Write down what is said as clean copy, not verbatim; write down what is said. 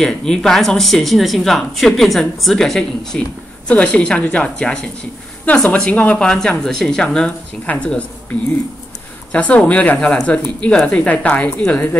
你本来从显性的性状，却变成只表现隐性，这个现象就叫假显性。那什么情况会发生这样子的现象呢？请看这个比喻。假设我们有两条染色体，一个染色体带大 A，一个染色体带。